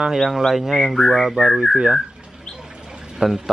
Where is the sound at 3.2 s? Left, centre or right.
Right.